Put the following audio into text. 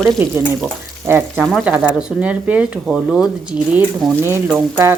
করে ভেজে নেব। 1 চামচ আদা রসুনের পেস্ট, হলুদ, জিরে, ধনে, লঙ্কা।